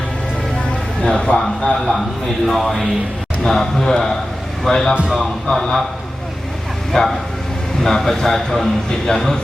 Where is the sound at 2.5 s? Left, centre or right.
Centre.